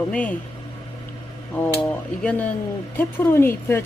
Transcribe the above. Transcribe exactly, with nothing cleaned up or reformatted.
다음에 어 이거는 테프론이 입혀져.